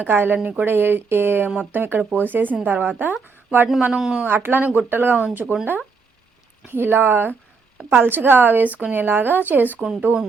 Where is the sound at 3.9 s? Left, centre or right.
Centre.